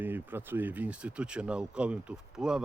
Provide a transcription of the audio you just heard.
Pracuję w Instytucie Naukowym tu w Puławach.